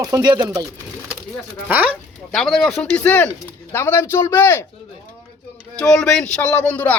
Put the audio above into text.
Option দিয়ে দেন ভাই। হ্যাঁ, দামাদামি অপশন দিচ্ছেন, দামাদামি চলবে, চলবে ইনশাল্লাহ বন্ধুরা।